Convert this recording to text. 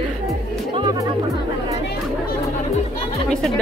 Mie sedap.